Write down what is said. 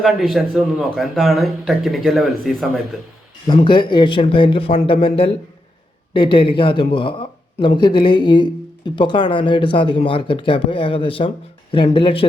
Conditions ഒന്ന് നോക്കാം. എന്താണ് ടെക്നിക്കൽ ലെവൽസ് ഈ സമയത്ത്? നമുക്ക് ഏഷ്യൻ പെയിൻറ്റിൽ ഫണ്ടമെന്റൽ ഡേറ്റയിലേക്ക് ആദ്യം പോകാം. നമുക്കിതിൽ ഇപ്പോൾ കാണാനായിട്ട് സാധിക്കും, മാർക്കറ്റ് ക്യാപ്പ് ഏകദേശം 2 ലക്ഷത്തി.